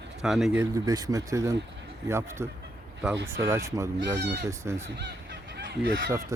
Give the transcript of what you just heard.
Bir tane geldi 5 metreden yaptı. Daha kuşları açmadım, biraz nefeslensin. İyi etrafta.